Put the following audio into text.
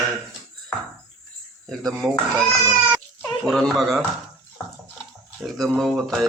एकदम मऊ होत आहे पुरण. पुरण बघा, एकदम मऊ होत आहे.